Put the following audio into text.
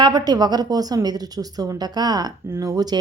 కాబట్టి ఒకరి కోసం ఎదురు చూస్తూ ఉండక నువ్వు.